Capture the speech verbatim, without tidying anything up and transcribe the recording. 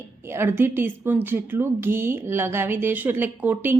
અડધી ટીસ્પૂન જેટલું ઘી લગાવી દઈશું, એટલે કોટિંગ.